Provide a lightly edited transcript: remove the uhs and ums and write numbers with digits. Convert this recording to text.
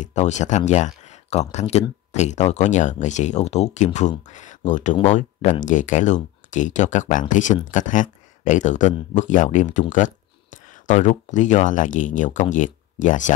Tôi sẽ tham gia, còn tháng 9 thì tôi có nhờ nghệ sĩ ưu tú Kim Phương, người trưởng bối rành về cải lương, chỉ cho các bạn thí sinh cách hát để tự tin bước vào đêm chung kết. Tôi rút lý do là vì nhiều công việc và sợ.